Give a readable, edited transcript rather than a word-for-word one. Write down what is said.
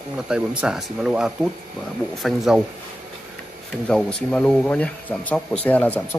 Cũng là tay bấm xả Shimano Altus và bộ phanh dầu. Phanh dầu của Shimano các bác nhé. Giảm sóc của xe là giảm sóc.